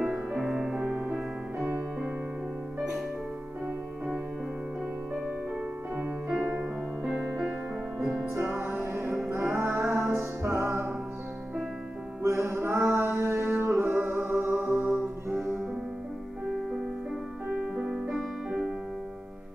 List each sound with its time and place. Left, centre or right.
0.1 s music: centre
5.9 s music: right
8.4 s music: right
12.2 s music: right
17.5 s music: right